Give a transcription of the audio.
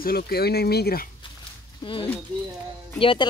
Solo que hoy no hay migra. Llévatela.